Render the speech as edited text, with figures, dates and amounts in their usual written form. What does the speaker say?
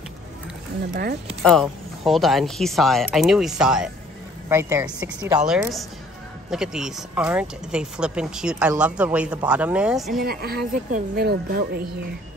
In the back? Oh, hold on. He saw it. I knew he saw it. Right there, $60. Look at these. Aren't they flipping cute? I love the way the bottom is. And then it has like a little belt right here.